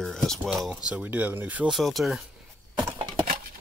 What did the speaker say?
As well. So we do have a new fuel filter.